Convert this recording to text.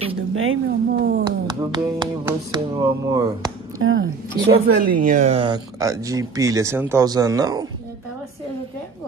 Tudo bem, meu amor? Tudo bem, e você, meu amor? Ah, e sua velinha de pilha, você não tá usando, não? Já tava acesa até agora.